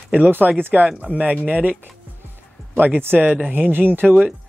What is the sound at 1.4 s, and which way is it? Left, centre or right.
Speech, right.